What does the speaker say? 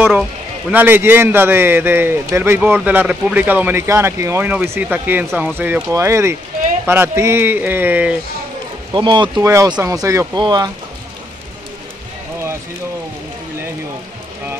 Oro, una leyenda del béisbol de la República Dominicana, quien hoy nos visita aquí en San José de Ocoa. Eddie, para ti, ¿cómo tú ves a San José de Ocoa? Oh, ha sido un privilegio.